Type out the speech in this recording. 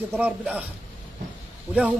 إضرار بالآخر، ولا هو.